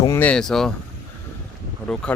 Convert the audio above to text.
동네에서 로컬.